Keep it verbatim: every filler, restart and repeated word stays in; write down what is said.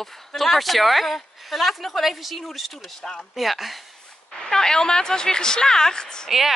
Toppertje hoor. Nog, uh, we laten nog wel even zien hoe de stoelen staan. Ja. Nou Elma, het was weer geslaagd. Ja.